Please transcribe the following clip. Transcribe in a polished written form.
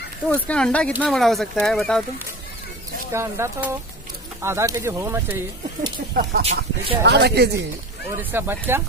तो उसका अंडा कितना बड़ा हो सकता है बताओ तो? इसका अंडा तो आधा केजी होना चाहिए। ठीक है, आधा केजी। और इसका बच्चा?